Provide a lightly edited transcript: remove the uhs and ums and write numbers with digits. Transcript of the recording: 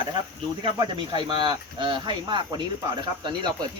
นะครับดูที่ครับว่าจะมีใครมาให้มากกว่านี้หรือเปล่านะครับ ตอนนี้เราเปิดที่